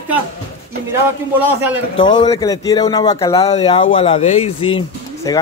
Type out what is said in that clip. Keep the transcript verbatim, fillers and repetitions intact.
Y miraba que un volado se alertó. Todo el que le tire una bacalada de agua a la Daisy se gana.